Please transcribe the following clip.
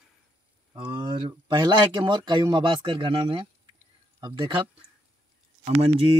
और पहला है कि मोर कयूम अब्बास कर गाना में। अब देखा अमन जी।